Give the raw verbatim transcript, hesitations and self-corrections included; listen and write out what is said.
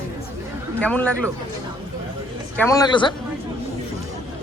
কেমন লাগলো? কেমন লাগলো স্যার?